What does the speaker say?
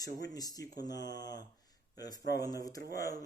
Сьогодні стійку на вправа на витривалість.